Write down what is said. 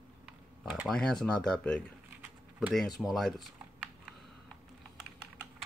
All right, my hands are not that big, but they ain't small either. So.